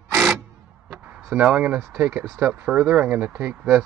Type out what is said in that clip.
So now I'm going to take it a step further. I'm going to take this